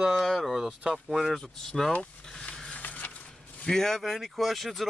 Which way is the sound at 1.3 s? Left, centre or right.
Centre.